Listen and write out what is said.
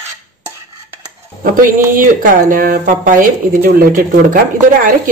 അപ്പോൾ ഇനി ഈ പപ്പായയും ഇതിന്റെ ഉള്ളിലേക്ക് ഇട്ട് കൊടുക്കാം. ഇതൊരു 1/2